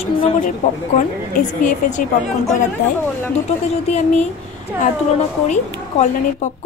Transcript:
কৃষ্ণনগরের popcorn, SVF এর যে পপকর্নটা ওরা দেয়, দুটোকে যদি আমি তুলনা করি কল্যাণীর পপকর্ন।